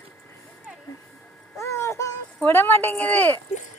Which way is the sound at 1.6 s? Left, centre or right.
Left.